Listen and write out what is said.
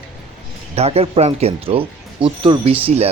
ঢাকার প্রাণকেন্দ্র উত্তর বিসিল।